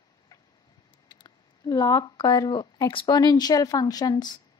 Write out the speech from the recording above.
Log curve, exponential functions.